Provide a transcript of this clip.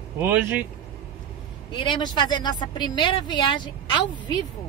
Hoje iremos fazer nossa primeira viagem ao vivo.